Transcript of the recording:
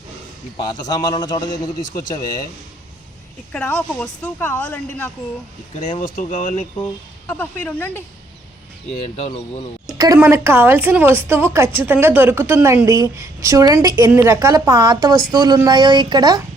ఈ పాత సామాన్లు ఉన్న చోట ఎందుకు తీసుకొచ్చావే? ఇక్కడ ఒక వస్తువు కావాలండి నాకు. ఇక్కడ ఏం వస్తువు కావాలి నీకు? అబ్బా, మీరు ఉండండి. ఏంటో నువ్వు. ఇక్కడ మనకు కావాల్సిన వస్తువు ఖచ్చితంగా దొరుకుతుందండి. చూడండి ఎన్ని రకాల పాత వస్తువులు ఉన్నాయో ఇక్కడ.